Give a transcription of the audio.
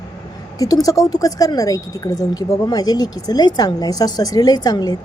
ती तुमचं कौतुकच करणार आहे की तिकडे जाऊन की बाबा माझ्या लेकीचं लय चांगलं आहे, सासू सासरे लय चांगले आहेत.